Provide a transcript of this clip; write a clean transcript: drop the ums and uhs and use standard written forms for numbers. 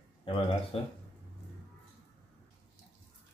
हे बघा असं.